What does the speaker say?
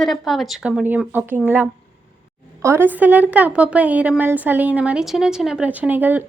சிறப்பாக வச்சுக்க முடியும். ஓகேங்களா? ஒரு சிலருக்கு அப்பப்போ இருமல், சளி இந்த மாதிரி சின்ன சின்ன பிரச்சனைகள்.